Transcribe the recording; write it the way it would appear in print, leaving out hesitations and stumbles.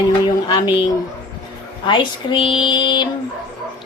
Yung aming ice cream.